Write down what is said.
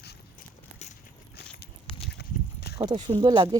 কত সুন্দর লাগছে।